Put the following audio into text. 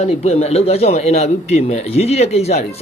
တွေပွင့်မယ်အလုပ်သွားလျှောက်မယ်အင်တာဗျူးပြင်မယ်အရေးကြီးတဲ့ကိစ္စတွေ။